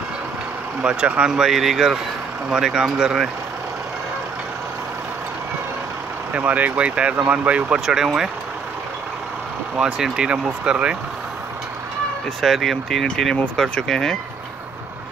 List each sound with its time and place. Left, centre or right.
0.8 s speech: centre
6.3 s speech: right
7.8 s speech: centre
9.8 s speech: centre
12.4 s speech: centre